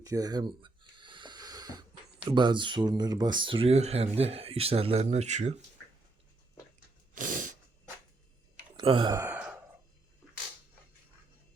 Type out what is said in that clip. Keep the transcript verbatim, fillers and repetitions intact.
Ya hem bazı sorunları bastırıyor hem de iştahlarını açıyor. Ah.